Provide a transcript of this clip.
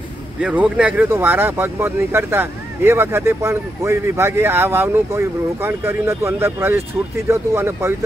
જે રોગ નીકળ્યો તો વારા પગમાં નીકળતા, એ વખતે પણ કોઈ વિભાગે આ વાવનું કોઈ રોકાણ કર્યું નહોતું. અંદર પ્રવેશ છૂટથી જ હતું અને પવિત્ર.